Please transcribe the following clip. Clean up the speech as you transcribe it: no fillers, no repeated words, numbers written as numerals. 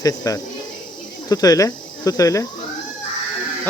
Ses ver. Tut öyle. Tut öyle.